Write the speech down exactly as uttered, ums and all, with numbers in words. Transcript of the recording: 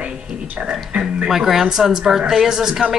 They hate each other. And they My grandson's birthday is this coming.